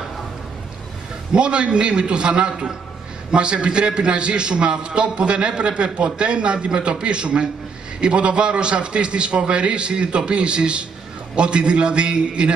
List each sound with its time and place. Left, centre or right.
1.3 s a man's voice: right